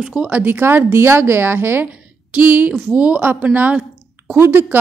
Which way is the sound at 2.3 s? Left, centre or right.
Right.